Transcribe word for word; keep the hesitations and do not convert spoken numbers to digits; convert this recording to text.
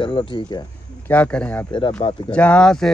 चलो ठीक है। क्या करें आप? तेरा बात कर। जहाँ से।